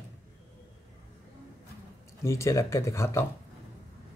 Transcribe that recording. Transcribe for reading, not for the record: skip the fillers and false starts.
नीचे रख के दिखाता हूँ।